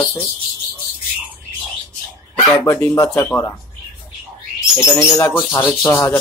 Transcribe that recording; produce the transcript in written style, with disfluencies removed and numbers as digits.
আছে। এটা একবার ডিম বাচ্চা করা। এটা নিলে রাখবো 6500।